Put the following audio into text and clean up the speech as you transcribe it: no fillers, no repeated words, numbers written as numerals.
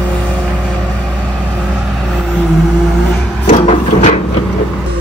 (no speech)